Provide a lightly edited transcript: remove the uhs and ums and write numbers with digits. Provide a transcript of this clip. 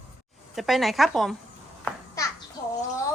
จะไปไหนครับผม ตัดผม